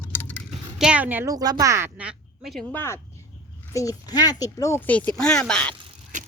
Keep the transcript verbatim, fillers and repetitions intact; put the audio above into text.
แก้วเนี่ยลูกละบาทนะ ไม่ถึงบาท สี่ห้าสิบลูกสี่สิบห้าบาท